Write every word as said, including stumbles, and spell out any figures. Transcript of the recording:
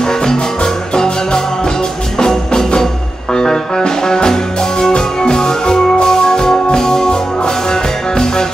La puerta de la cocina.